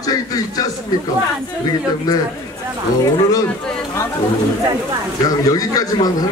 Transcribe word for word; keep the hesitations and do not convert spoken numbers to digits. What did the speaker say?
일정이 또 있지 않습니까? 그렇기 때문에 어, 오늘은 어, 그냥 여기까지만.